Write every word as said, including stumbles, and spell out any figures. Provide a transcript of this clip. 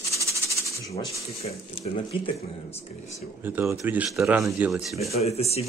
Жвачка какая? Это напиток, наверное, скорее всего. Это вот, видишь, это раны делать себе. Это, это себе.